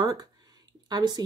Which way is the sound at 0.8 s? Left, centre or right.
Right.